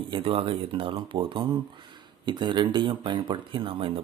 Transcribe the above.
எதுவாக இருந்தாலும் போதும். இது ரெண்டையும் பயன்படுத்தி நாம் இந்த